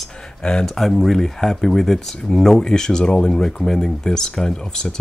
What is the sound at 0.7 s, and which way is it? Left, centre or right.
Speech, centre.